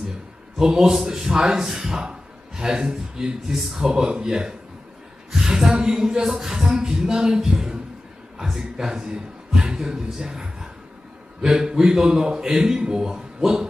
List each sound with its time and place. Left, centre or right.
0.6 s a man's voice: centre
5.3 s a sound: centre
5.7 s a man's voice: centre
6.7 s music: centre
8.4 s a man's voice: centre